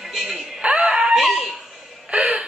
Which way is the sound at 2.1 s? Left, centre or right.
Right.